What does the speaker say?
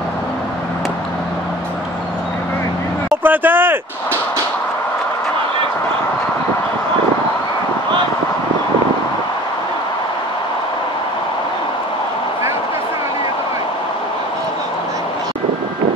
Opletten!